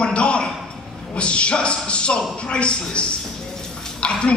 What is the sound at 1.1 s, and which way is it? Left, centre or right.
A man's voice, left.